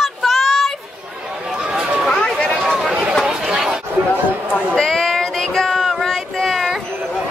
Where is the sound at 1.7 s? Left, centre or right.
Centre.